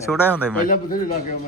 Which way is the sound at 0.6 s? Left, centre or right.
Left.